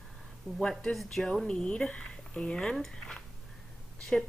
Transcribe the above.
What Does Joe Need? And Chip